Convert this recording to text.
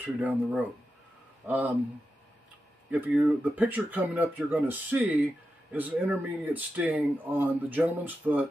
Two down the road. The picture coming up you're going to see is an intermediate sting on the gentleman's foot.